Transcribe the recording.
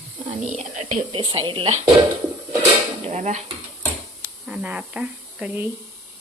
आणि याला ठेवते साईडला हलव्याला. आणि आता कढई.